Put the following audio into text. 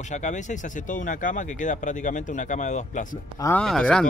Cabeza y se hace toda una cama que queda prácticamente una cama de dos plazas. Ah, grande.